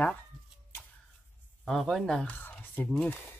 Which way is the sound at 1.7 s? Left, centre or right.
Centre.